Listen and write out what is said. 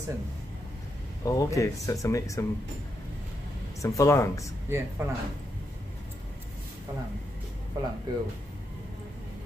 Oh, okay. So some ฝรั่ง Yeah, ฝรั่งฝรั่งฝรั่ง girl.